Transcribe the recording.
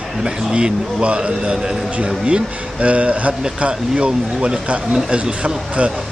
المحليين والجهويين. هذا اللقاء اليوم هو لقاء من أجل خلق.